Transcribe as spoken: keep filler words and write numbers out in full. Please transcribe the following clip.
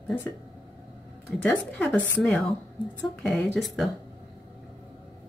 Does it? It doesn't have a smell. It's okay. Just the.